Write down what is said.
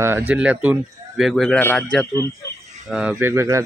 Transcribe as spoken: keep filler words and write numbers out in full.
जिल्ह्यातून, वेगवेगळ्या राज्यातून, वेगवेगळ्या.